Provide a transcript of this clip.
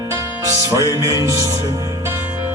Swoje miejsce.